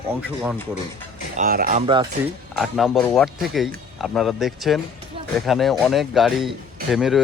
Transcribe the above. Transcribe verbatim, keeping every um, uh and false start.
অংশগ্রহণ করুন। আর আমরা আছি আট নম্বর ওয়ার্ড থেকেই, আপনারা দেখছেন এখানে অনেক গাড়ি থেমে রয়েছে।